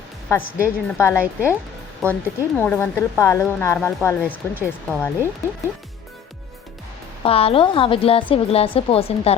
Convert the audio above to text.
First day జున్ను పాలు అయితే వంతుకి 3 వంతులు పాలు నార్మల్ పాలు వేసుకుని చేసుకోవాలి. పాలు అవి గ్లాసు ఇవి గ్లాసు పోసిన తర్వాత.